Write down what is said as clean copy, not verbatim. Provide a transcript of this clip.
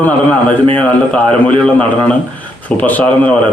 നടനാണ്. എന്ന് വെച്ചിട്ടുണ്ടെങ്കിൽ നല്ല താരമൂല്യമുള്ള നടനാണ്, സൂപ്പർ സ്റ്റാർ എന്ന് പറയാം.